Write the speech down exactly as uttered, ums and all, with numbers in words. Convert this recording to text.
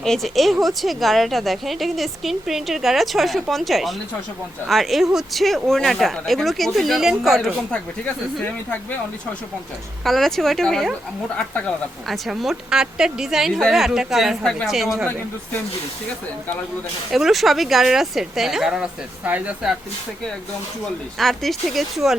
এই যে এই হচ্ছে গাড়াটা দেখেন, এটা কিন্তু স্ক্রিন প্রিন্টের গাড়া, ছয়শো পঞ্চাশ। অনলি ছয়শো পঞ্চাশ। আর এই হচ্ছে ওড়নাটা, এগুলো কিন্তু লিলেন কটন। এরকম থাকবে, ঠিক আছে, সেমই থাকবে, অনলি ছয়শো পঞ্চাশ। কালার আছে কয়টা ভাইয়া? মোট আটটা কালার আপু। আচ্ছা, মোট আটটা ডিজাইন হবে, আটটা কালার হবে, চেঞ্জ হবে, কিন্তু সেম জিনিস, ঠিক আছে। কালারগুলো দেখেন, এগুলো সবই গারারা সেট, তাই না? গারারা সেট, সাইজ আছে আটত্রিশ থেকে একদম চুয়াল্লিশ। আটত্রিশ থেকে চুয়াল্লিশ।